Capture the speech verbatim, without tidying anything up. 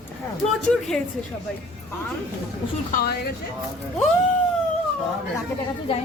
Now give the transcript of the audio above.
প্রচুর খেয়েছে সবাই। প্রচুর খাওয়া হয়ে গেছে। ও। তাকে দেখাতে যাই।